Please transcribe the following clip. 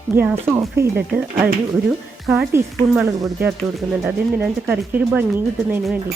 Gas off ചെയ്തിട്ട് അതിൽ ഒരു 1/4 ടീസ്പൂൺ മുളക് പൊടി ചേർത്ത് കൊടുക്കുന്നുണ്ട്. അതെന്തിനാണെന്ന് വെച്ചാൽ കറിക്കൊരു ഭംഗി കിട്ടുന്നതിന് വേണ്ടി.